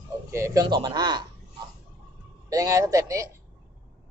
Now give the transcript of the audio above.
โอเค เครื่อง2005เป็นยังไง step นี้?